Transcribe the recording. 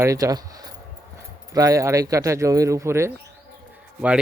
বাড়িটা প্রায় 2.5 কাঠা জমির উপরে বাড়ি।